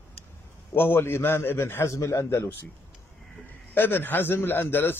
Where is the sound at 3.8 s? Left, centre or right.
Left.